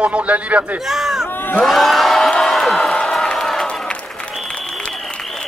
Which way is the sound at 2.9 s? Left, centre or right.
Centre.